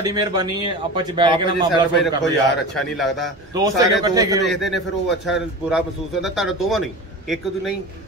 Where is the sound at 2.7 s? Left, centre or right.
Centre.